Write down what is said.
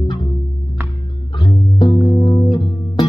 (no speech)